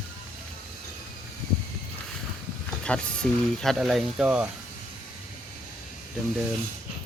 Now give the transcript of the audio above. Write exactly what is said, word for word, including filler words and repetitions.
คัดซีคัดอะไรนี่ก็ เดิมๆ